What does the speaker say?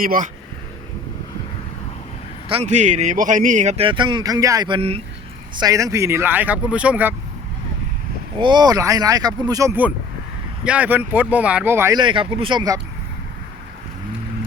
มีบ่ ทั้งพี่นี่บ่ใครมีครับ แต่ทั้งยายเพิ่นใส่ทั้งพี่นี่หลายครับคุณผู้ชมครับ โอ้หลายหลายครับคุณผู้ชมพุ่น ยายเพิ่นปลดบ่หวาดบ่ไหวเลยครับคุณผู้ชมครับ